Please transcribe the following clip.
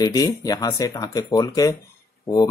यहाँ से टाँके खोल के वो।